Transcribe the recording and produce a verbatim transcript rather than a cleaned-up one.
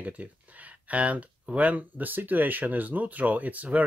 Negative. And when the situation is neutral, it's very